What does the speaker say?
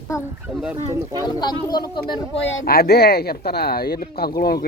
అదే చెప్తానా, ఏంది కంకులు.